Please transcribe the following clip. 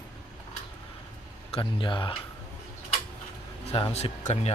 กันยา 30 กันยา